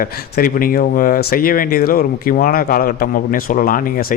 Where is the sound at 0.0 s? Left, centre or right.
Left.